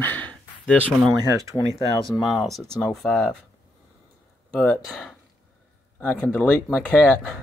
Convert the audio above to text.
This one only has 20,000 miles. It's an 05. But I can delete my cat.